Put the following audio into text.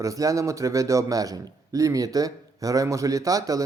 Розглянемо три види обмежень. Ліміти. Герой може літати, але